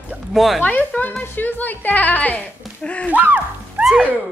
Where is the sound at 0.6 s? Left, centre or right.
Left.